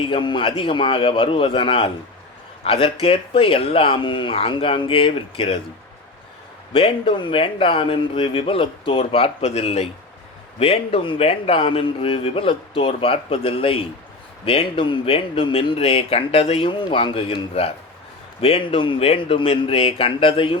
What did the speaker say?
அதிகமாக வருவதனால் அதற்கேற்ப எல்லாமும் ஆங்காங்கே விற்கிறது. வேண்டும் வேண்டாம் என்று விபலத்தோர் பார்ப்பதில்லை. வேண்டும் வேண்டாம் என்று விபலத்தோர் பார்ப்பதில்லை. வேண்டும் வேண்டும் என்றே கண்டதையும் வாங்குகின்றார். வேண்டும் வேண்டும் என்றே கண்டதையும்.